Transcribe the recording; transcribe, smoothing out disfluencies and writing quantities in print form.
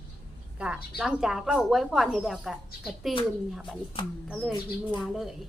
ก็หลังจากเราอวยพรให้แล้วก็ตื่นค่ะบัดนี้ก็เลยเมื่อเลย